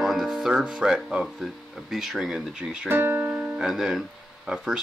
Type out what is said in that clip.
On the third fret of the B string and the G string, and then first